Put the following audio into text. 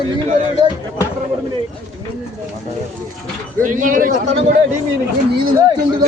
മീൻ.